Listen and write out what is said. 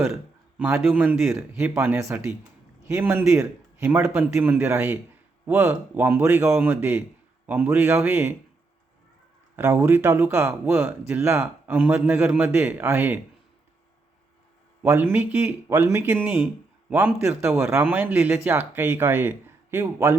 महादेव मंदिर हे पाहण्यासाठी. हे मंदिर हेमाडपंथी मंदिर आहे व वांबोरी गावामध्ये, वांबोरी गाव हे राहुरी तालुका व जिल्हा अहमदनगरमध्ये आहे. वाल्मिकींनी वामतीर्थावर रामायण लिहिल्याची आख्यायिका आहे. हे.